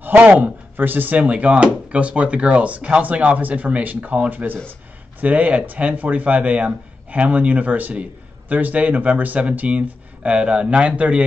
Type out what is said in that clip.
Home versus Simley. Gone. Go support the girls. Counseling office information, college visits. Today at 10:45 a.m., Hamline University. Thursday, November 17th at 9:30